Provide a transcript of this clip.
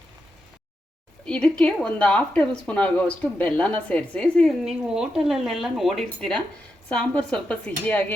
ಇದಕ್ಕೆ ಒಂದು half table spoon ಆಗುವಷ್ಟು ಬೆಲ್ಲನ ಸೇರಿಸಿ. ನೀವು ಹೋಟೆಲಲ್ಲೆಲ್ಲ ನೋಡಿರ್ತೀರ, ಸಾಂಬಾರು ಸ್ವಲ್ಪ ಸಿಹಿಯಾಗಿ.